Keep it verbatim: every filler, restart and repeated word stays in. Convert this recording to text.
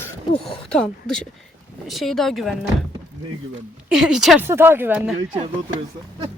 Uh tamam. Dış şeyi daha güvenli. Ne güvenli? İçerisi daha güvenli. Ya içeride oturuyorsa?